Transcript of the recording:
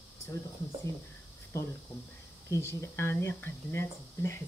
59 في طولكم. كيجي أنيق البنات بلا.